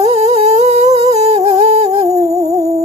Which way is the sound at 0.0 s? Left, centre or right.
Right.